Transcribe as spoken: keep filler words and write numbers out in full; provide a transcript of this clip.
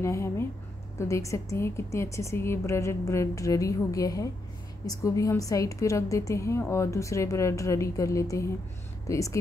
है हमें। तो देख सकते हैं कितने अच्छे से ये breaded bread ready हो गया है। इसको भी हम साइड पे रख देते हैं और दूसरे ब्रेड रेडी कर लेते हैं। तो इसके।